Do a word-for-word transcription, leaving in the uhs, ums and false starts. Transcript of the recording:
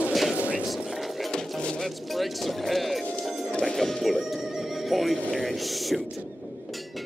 Wreak some havoc. Let's break some heads. Like a bullet. Point and shoot.